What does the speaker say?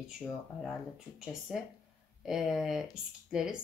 Geçiyor herhalde Türkçesi. İskitleriz.